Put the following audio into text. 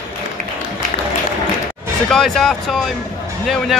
So guys, half time, 0-0.